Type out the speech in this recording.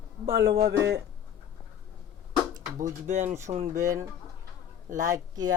ভালোভাবে বুঝবেন, শুনবেন, লাইক।